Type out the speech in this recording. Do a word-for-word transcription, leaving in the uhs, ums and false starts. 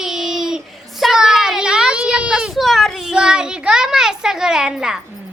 सगळ्यांनाच एकदा sorry. Sorry ग माय सगळ्यांना.